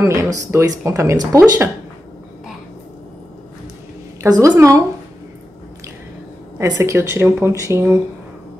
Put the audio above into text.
Menos, dois pontos a menos. Puxa! Com as duas mãos. Essa aqui eu tirei um pontinho.